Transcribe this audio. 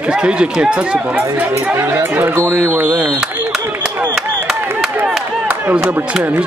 Because KJ can't touch the ball. He's not going anywhere there. That was number 10. Who's